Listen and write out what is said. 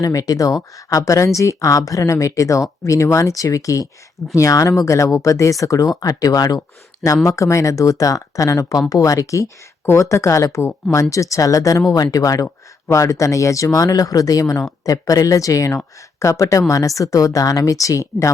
మెట్టిదో అపరంజి ఆభరణమెట్టిదో వినువాని చెవికి జ్ఞానము గల ఉపదేశకుడు అట్టివాడు. నమ్మకమైన దూత తనను పంపువారికి కోతకాలపు మంచు చల్లదనము వంటివాడు. వాడు తన యజమానుల హృదయమును తెప్పరిల్లజేయును. కపట మనస్సుతో దానమిచ్చి.